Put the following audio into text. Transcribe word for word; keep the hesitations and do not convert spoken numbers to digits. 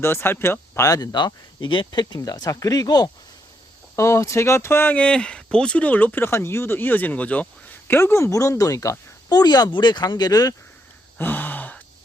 더 살펴봐야 된다. 이게 팩트입니다. 자, 그리고 어 제가 토양의 보수력을 높이려고 한 이유도 이어지는 거죠. 결국은 물 온도니까 뿌리와 물의 관계를 아,